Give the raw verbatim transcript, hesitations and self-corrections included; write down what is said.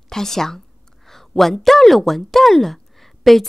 他想，完蛋了，完蛋了，被。